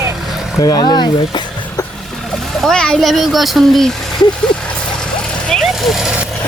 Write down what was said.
I love you. ওই I love you গো শুনবি।